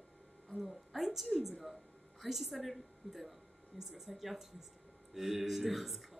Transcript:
iTunes が廃止されるみたいなニュースが最近あったんですけど、知ってますか？